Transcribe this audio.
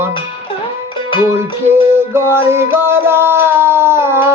কলকে গড়ে গড়া।